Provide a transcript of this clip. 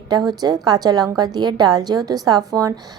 এটা হচ্ছে কাঁচা লঙ্কা দিয়ে ডাল। যেহেতু সাফওয়ান